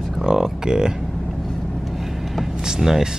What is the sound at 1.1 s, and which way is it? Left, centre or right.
Vehicle, centre.